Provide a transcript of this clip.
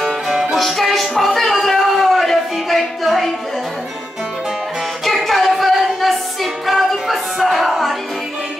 Os cães podem ladrar a vida inteira, que a caravana sempre há de passar.